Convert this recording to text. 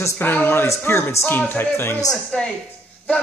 Participant in one of these pyramid scheme type things. Real estate. The